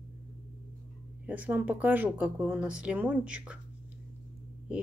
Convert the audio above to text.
Сейчас вам покажу, какой у нас лимончик.